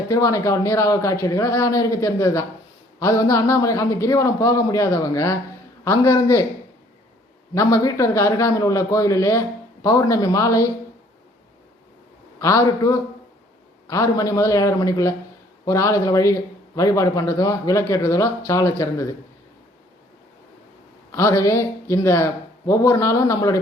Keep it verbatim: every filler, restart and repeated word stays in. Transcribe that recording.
திருவானைக்காவல் நீராக காட்சி அளிக்கிறார். அது அனைவருக்கும் தெரிந்தது தான். அது வந்து அண்ணாமலை அந்த கிரிவலம் போக முடியாதவங்க அங்கேருந்து நம்ம வீட்டில் இருக்க அருகாமையில் உள்ள கோயிலிலே பௌர்ணமி மாலை ஆறு டு ஆறு மணி முதல் ஏழரை மணிக்குள்ளே ஒரு ஆலயத்தில் வழி வழிபாடு பண்ணுறதும் விளக்கேற்றுறதும் சால சிறந்தது. ஆகவே இந்த ஒவ்வொரு நாளும் நம்மளுடைய.